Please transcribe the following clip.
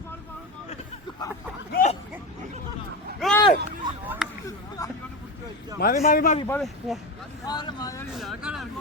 മതി മതി മതി മതി.